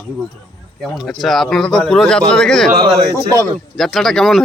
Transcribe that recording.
আচ্ছা, আপনারা তো পুরো যাত্রা দেখেছেন, খুব ভালো। যাত্রাটা কেমন?